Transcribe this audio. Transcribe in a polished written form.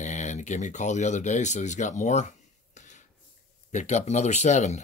And he gave me a call the other day, said he's got more. Picked up another 7.